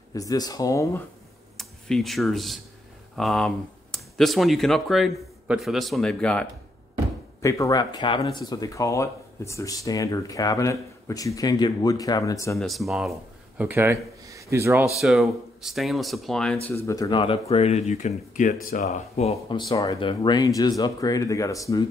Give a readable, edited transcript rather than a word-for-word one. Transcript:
Is this home features, this one you can upgrade, but for this one they've got paper wrap cabinets is what they call it. It's their standard cabinet, but you can get wood cabinets in this model, okay? These are also stainless appliances, but they're not upgraded. You can get, well, I'm sorry, the range is upgraded. They got a smooth